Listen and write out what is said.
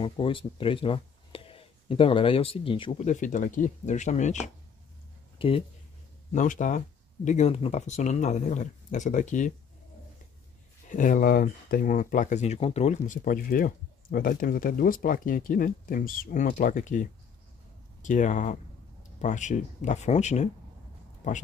Coisa, 3, sei lá. Então, galera, aí é o seguinte, o defeito dela aqui é justamente que não está ligando, não está funcionando nada, né, galera? Essa daqui, ela tem uma placazinha de controle, como você pode ver, ó. Na verdade, temos até duas plaquinhas aqui, né? Temos uma placa aqui, que é a parte da fonte, né? Parte